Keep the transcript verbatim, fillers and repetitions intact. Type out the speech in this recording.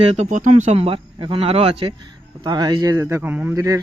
যেহেতু প্রথম সোমবার, এখন আরও আছে। তো তারা এই যে দেখো মন্দিরের।